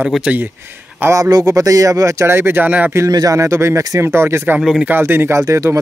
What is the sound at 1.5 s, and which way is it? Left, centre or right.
Speech, right.